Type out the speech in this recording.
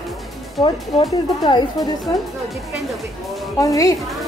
What is the price for this one? No, depends on weight. On weight?